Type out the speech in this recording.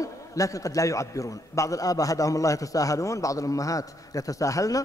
لكن قد لا يعبرون. بعض الآباء هداهم الله يتساهلون، بعض الأمهات يتساهلن.